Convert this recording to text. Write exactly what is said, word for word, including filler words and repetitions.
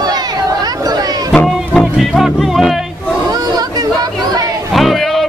Boom, bookie, walk away. Walk away. Hou je.